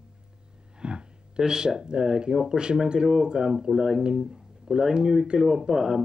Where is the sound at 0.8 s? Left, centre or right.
Right.